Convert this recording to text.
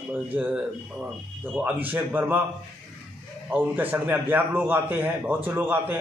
देखो अभिषेक वर्मा और उनके संग में अज्ञात लोग आते हैं, बहुत से लोग आते हैं।